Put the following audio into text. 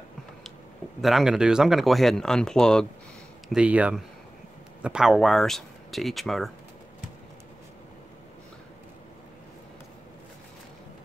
That I'm going to do is I'm going to go ahead and unplug the power wires to each motor.